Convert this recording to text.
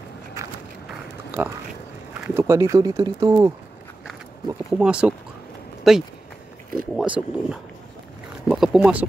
Dito ka, dito, dito, dito. Baka pumasok. Tay, pumasok doon. Baka pumasok.